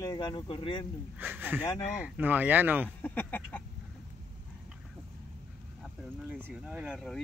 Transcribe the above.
Le gano corriendo. Allá no. No, allá no. Ah, pero no lesionado de la rodilla.